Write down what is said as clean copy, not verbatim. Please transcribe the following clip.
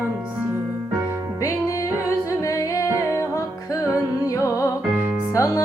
Beni üzmeye hakkın yok. Sana.